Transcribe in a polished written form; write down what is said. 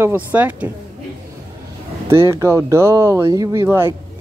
Of a second. They'll go dull and you be like,